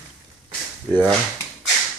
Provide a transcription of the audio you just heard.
Yeah.